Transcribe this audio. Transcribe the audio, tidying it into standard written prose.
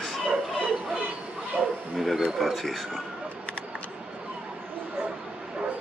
Mira qué pastizo.